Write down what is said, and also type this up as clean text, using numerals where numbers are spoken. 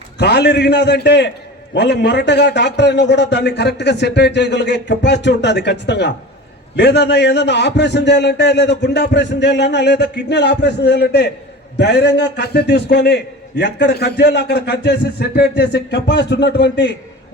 కాలు ఇరిగినాదంటే వాళ్ళు మొరటగా డాక్టర్ అయినా కూడా దాన్ని కరెక్ట్గా సెట్ చేయగలిగే కెపాసిటీ ఉంటుంది ఖచ్చితంగా. లేదన్నా ఏదైనా ఆపరేషన్ చేయాలంటే, లేదా గుండె ఆపరేషన్ చేయాలన్నా, లేదా కిడ్నీలు ఆపరేషన్ చేయాలంటే ధైర్యంగా కత్తి తీసుకొని ఎక్కడ కట్ చేయాలో అక్కడ కట్ చేసి సెటరేట్ చేసే కెపాసిటీ ఉన్నటువంటి.